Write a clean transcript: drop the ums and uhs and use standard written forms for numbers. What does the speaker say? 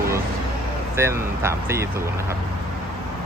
เส้น 340 นะครับ